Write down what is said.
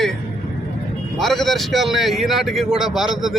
మార్గదర్శకాలనే ఈనాటికి కూడా భారతదేశ.